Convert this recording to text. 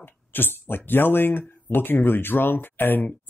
Just like yelling, looking really drunk, and